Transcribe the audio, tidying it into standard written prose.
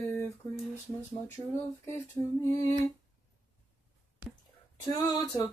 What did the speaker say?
Of Christmas, my true love gave to me. Two.